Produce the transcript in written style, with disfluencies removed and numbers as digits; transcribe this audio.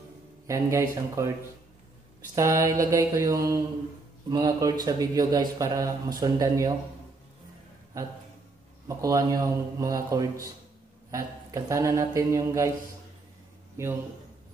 Yan guys ang chords. Basta ilagay ko yung mga chords sa video guys para masundan nyo at makuha nyo ang mga chords. At kanta na natin yung guys, yung